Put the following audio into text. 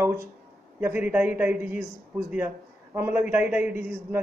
या फिर itai itai disease पूछ दिया, मतलब itai itai disease.